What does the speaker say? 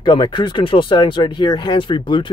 Got my cruise control settings right here, hands-free Bluetooth.